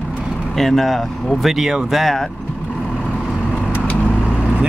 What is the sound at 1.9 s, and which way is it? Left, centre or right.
Speech, centre.